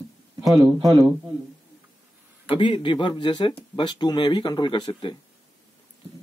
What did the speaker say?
Hello hello. अभी reverb जैसे बस 2 में भी कंट्रोल कर सकते हैं।